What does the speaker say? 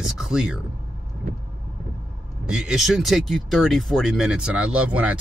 Is clear. It shouldn't take you 30, 40 minutes. And I love when I